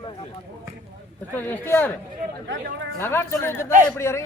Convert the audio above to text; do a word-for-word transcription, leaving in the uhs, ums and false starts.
Mister STR லகான் சொல்லி வச்சிருந்தா இப்படி இறங்கி.